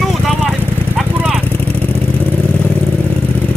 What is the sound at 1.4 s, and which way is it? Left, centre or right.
Vehicle, left.